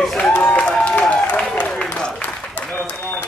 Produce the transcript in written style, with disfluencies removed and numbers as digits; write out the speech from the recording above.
Say a little bit about you guys. Thank you very much. I know it's a long